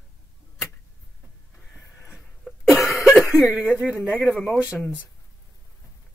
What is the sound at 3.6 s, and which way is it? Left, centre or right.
Speech, centre.